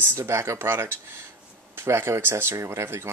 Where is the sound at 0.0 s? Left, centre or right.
Right.